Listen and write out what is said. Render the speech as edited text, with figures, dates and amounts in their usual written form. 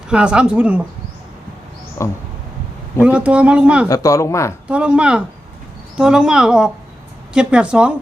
530บ่ เอ้า หรือว่าตัวมาลงมา เออต่อลงมา ตัวลงมา ตัวลงมาออก782